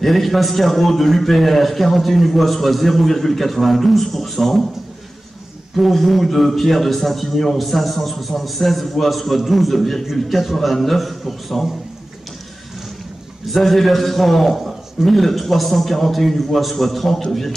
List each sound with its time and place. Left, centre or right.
0.0 s a man's voice: centre
5.8 s a man's voice: centre
13.5 s a man's voice: centre